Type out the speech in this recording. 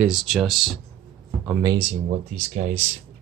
It is just amazing what these guys